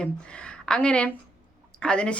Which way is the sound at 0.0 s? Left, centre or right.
Left.